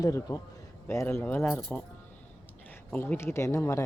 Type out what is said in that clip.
இருக்கும், வேறு லெவலாக இருக்கும். உங்கள் வீட்டுக்கிட்ட என்ன மரம்?